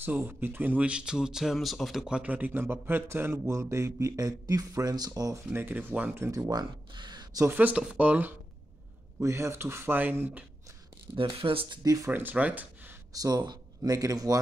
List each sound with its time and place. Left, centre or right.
0.3 s speech: right; by 2.0 s centre
2.0 s speech: centre
2.3 s speech: right
5.5 s speech: right
6.5 s speech: right
7.4 s speech: right
9.2 s speech: right
11.2 s speech: right
12.1 s speech: right
13.1 s speech: right